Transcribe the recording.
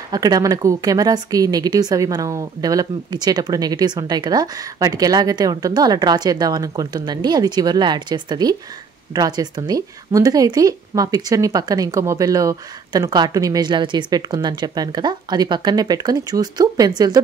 అక్కడ మనకు కెమెరాస్కి నెగిటివ్స్ అవి మనం డెవలప్ ఇచ్చేటప్పుడు నెగిటివ్స్ ఉంటాయి కదా, వాటికి ఎలాగైతే ఉంటుందో అలా డ్రా చేద్దాం అనుకుంటుందండి. అది చివరిలో యాడ్ చేస్తుంది, డ్రా చేస్తుంది. ముందుగా అయితే మా పిక్చర్ని పక్కన ఇంకో మొబైల్లో తను కార్టూన్ ఇమేజ్ లాగా చేసి పెట్టుకుందని చెప్పాను కదా, అది పక్కనే పెట్టుకొని చూస్తూ పెన్సిల్తో.